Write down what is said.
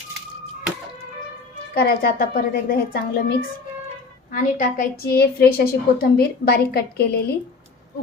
करायचं आता परत एकदा हे चांगलं मिक्स आणि टाकायची आहे फ्रेश अशी कोथिंबीर बारीक कट केलेली.